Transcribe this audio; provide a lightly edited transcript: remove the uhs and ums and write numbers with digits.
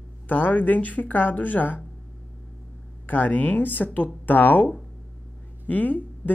Está identificado já. Carência total e